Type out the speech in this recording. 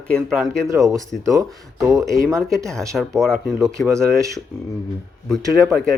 প্রাণকেন্দ্রে অবস্থিত। তো এই মার্কেটে আসার পর আপনি লক্ষ্মীবাজারের ভিক্টোরিয়া পার্কের।